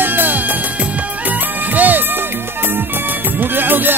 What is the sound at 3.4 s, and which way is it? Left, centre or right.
Music, right.